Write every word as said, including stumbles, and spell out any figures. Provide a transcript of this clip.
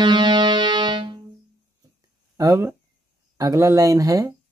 अब अगला लाइन है।